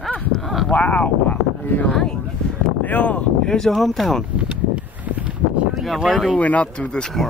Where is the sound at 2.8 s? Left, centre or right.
Left.